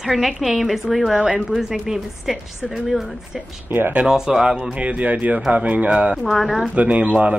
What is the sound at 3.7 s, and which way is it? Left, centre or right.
Speech, right.